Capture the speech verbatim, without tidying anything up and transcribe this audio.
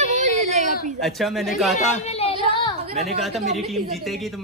अच्छा, मैंने कहा था मैंने कहा था मेरी टीम जीतेगी तो।